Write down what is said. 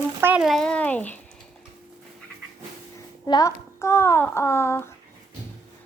แป้นเลย แล้วก็